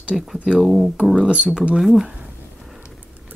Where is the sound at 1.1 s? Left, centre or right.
Centre.